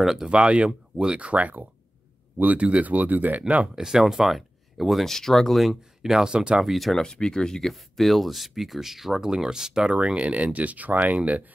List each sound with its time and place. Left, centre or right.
0.0 s speech: centre
0.3 s speech: right
3.4 s speech: right
3.7 s speech: centre
5.0 s speech: centre
6.3 s speech: right
6.6 s speech: centre
7.0 s speech: centre
7.7 s speech: centre
9.2 s speech: centre
9.8 s speech: right